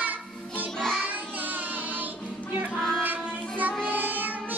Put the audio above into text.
Your eyes.